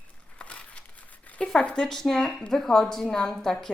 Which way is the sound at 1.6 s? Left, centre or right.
Left.